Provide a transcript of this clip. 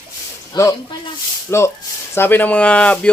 Lo, Ayun pala. Lo, sabi ng mga